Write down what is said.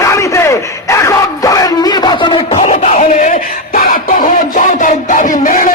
আগামীতে একক দলের নির্বাচনের ক্ষমতা হলে তারা কখনো জনতার দাবি মেনে।